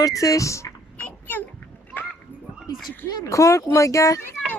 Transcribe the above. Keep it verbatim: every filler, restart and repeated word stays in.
Ortiş. Biz çıkıyoruz. Korkma, gel.